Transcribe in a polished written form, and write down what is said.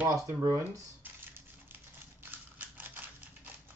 Boston Bruins.